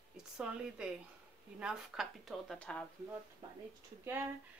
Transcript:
It's only the enough capital that I have not managed to get.